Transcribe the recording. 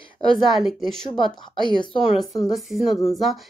Özellikle Şubat ayı sonrasında sizin adınıza